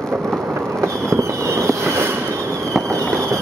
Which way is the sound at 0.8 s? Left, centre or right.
Right.